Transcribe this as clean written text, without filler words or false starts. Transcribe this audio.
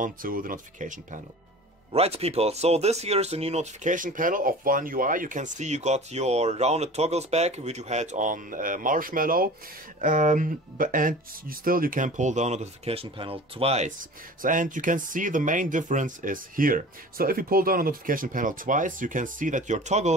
To the notification panel. Right, people, so this here is the new notification panel of OneUI. You can see you got your rounded toggles back, which you had on Marshmallow. And you can pull down the notification panel twice. So, and you can see the main difference is here. So if you pull down the notification panel twice, you can see that your toggle